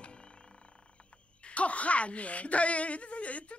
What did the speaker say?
Kochanie!